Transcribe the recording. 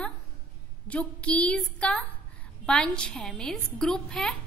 जो कीज का बंच है, मीन्स ग्रुप है।